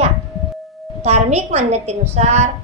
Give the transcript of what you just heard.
धार्मिक मान्यतेनुसार.